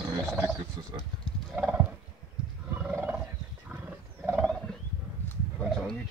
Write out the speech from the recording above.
Hy tickets is ek. Van so.